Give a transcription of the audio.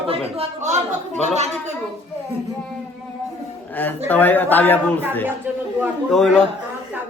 করবেন বলো। তবে তাবিয়া বলছে তো হইলো।